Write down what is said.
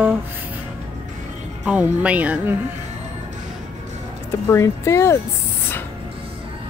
Oh man. The broom fits.